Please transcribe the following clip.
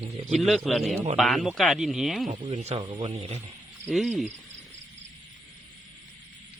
กินเลิกแล้วเนี่ย ปลาบ่กล้าดิ้นแฮง ออกอื่นเช้าก็บ่นี่ได้ เอ้ย